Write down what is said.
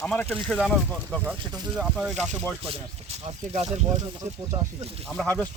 আমার একটা বিষয় জানার দরকার, সেটা হচ্ছে যে আপনাদের গাছের বয়স কয়দিন আসছে? আজকে গাছের বয়স হচ্ছে 85 দিন। আমরা হারভেস্ট।